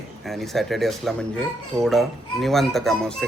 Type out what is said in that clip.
आणि सॅटर्डे असला म्हणजे थोडा निवांत कामं असते.